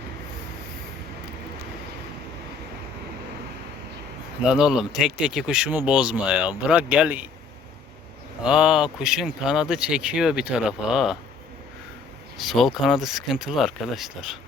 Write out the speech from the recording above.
Lan oğlum tek teki kuşumu bozma ya. Bırak gel. Aa, kuşun kanadı çekiyor bir tarafa ha. Sol kanadı sıkıntılı arkadaşlar.